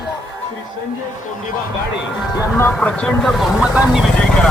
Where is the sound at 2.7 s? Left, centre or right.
Centre.